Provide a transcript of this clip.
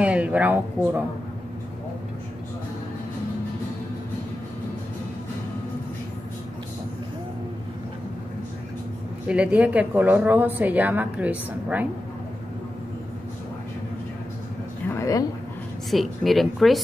El brown oscuro. Y les dije que el color rojo se llama Crimson, right? Déjame ver. Sí, miren, Crimson.